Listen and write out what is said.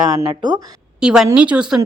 అన్నట్టు. ఇవన్నీ చూస్తుంటే.